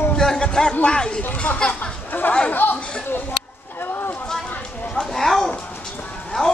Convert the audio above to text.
เดินกระแทกป้ายอีก ไป เข้าแถว